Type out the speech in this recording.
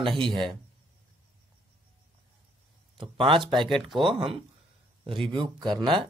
नहीं है। तो 5 पैकेट को हम रिव्यू करना।